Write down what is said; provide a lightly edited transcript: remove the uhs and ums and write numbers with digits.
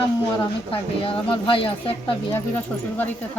আম্মু আর আমি থাকি, আর আমার ভাই আছে একটা, বিয়া করে শ্বশুর বাড়িতে।